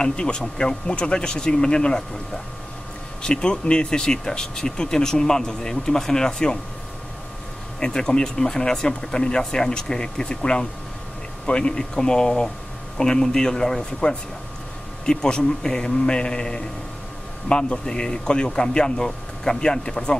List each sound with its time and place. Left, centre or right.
0.0 s speech: centre
7.8 s speech: centre